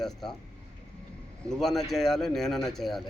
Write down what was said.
చేస్తా, నువ్వన్నా చేయాలి, నేనన్నా చేయాలి.